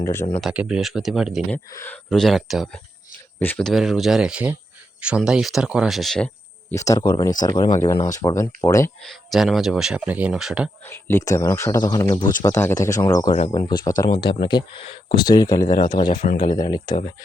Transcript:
জন্য তাকে বৃহস্পতিবার দিনে রোজা রাখতে হবে। বৃহস্পতিবারে রোজা রেখে সন্ধ্যায় ইফতার করা শেষে ইফতার করবেন, ইফতার করে মাগরিবের নামাজ পড়বেন, পড়ে জায়নামাজে বসে আপনাকে এই নকশাটা লিখতে হবে। নকশাটা তখন আপনি ভুজ পাতা আগে থেকে সংগ্রহ করে রাখবেন। ভুজ পাতার মধ্যে আপনাকে কস্তুরীর কালি দ্বারা অথবা জাফরান কালি দ্বারা লিখতে হবে।